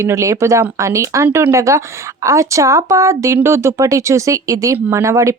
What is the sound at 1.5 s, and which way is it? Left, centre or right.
Speech, right.